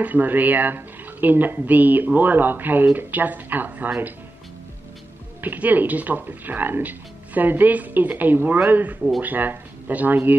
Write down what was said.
Maria in the Royal Arcade, just outside Piccadilly, just off the Strand. So this is a rose water that I